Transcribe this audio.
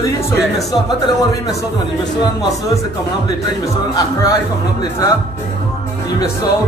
So you missed out, not tell you what you missed out on. You missed out on mussels, they coming up later. You missed out on okra, coming up later. You missed out.